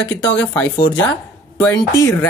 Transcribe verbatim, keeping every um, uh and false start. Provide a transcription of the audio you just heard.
कितना हो गया, फाइव फोर जा ट्वेंटी।